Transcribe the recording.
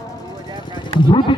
दो।